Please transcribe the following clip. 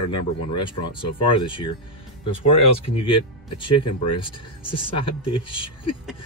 Our number one restaurant so far this year, because where else can you get a chicken breast as a side dish?